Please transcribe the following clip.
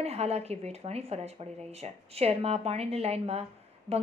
હાલાકી વેઠવાની ફરજ પડી રહી છે. શહેરમાં પાણીની લાઇનમાં.